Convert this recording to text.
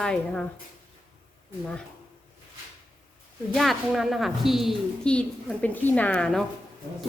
นะคะ เห็นไหม คือญาติทั้งนั้นนะคะที่มันเป็นที่นาเนาะ